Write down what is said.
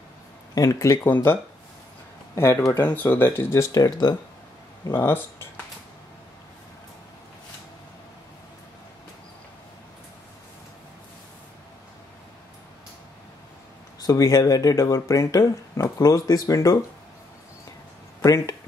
and click on the add button. So that is just at the last. So we have added our printer. Now close this window, print.